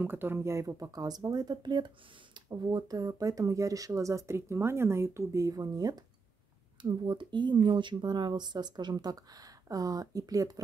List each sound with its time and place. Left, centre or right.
0.0 s speech: right
6.8 s speech: right